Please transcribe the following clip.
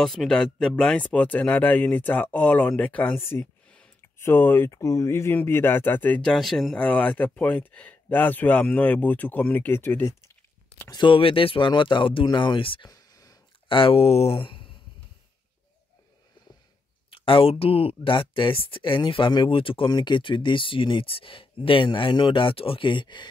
Tells me that the blind spots and other units are all on the Kansi. So it could even be that at a junction or at a point, that's where I'm not able to communicate with it. So with this one, what I'll do now is I will do that test, and if I'm able to communicate with this unit, then I know that, okay,